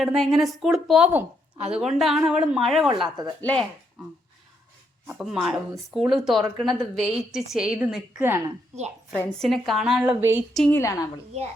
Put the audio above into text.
കിടന്നാൽ എങ്ങനെ സ്കൂളിൽ പോവും? അതുകൊണ്ടാണ് അവൾ മഴ കൊള്ളാത്തത്, അല്ലേ? ആ. അപ്പം സ്കൂള് തുറക്കണത് വെയിറ്റ് ചെയ്ത് നിൽക്കുകയാണ്. ഫ്രണ്ട്സിനെ കാണാനുള്ള വെയിറ്റിങ്ങിലാണ് അവൾ.